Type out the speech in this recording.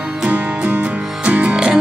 And